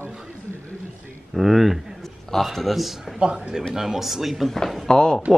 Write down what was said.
After this, fuck, there'll be no more sleeping. Oh, what?